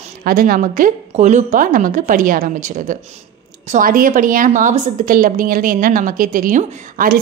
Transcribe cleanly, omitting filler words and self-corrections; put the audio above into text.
அது நமக்கு கொழுப்பாக நமக்கு படிய ஆரம்பிச்சிருது. ஸோ அதிகப்படியான மாவு சத்துக்கள் அப்படிங்கிறது என்ன நமக்கே தெரியும்.